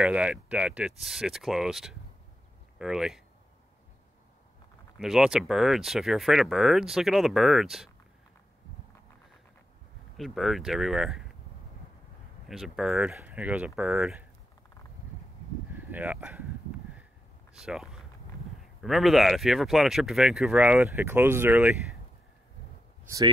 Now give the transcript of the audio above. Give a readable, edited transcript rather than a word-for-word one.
That it's closed early. And there's lots of birds, so if you're afraid of birds, look at all the birds. There's birds everywhere. There's a bird. Here goes a bird. Yeah. So remember that if you ever plan a trip to Vancouver Island, it closes early. See?